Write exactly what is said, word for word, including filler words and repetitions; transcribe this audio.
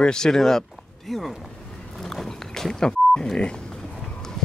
We're sitting up. Damn. Okay. Okay.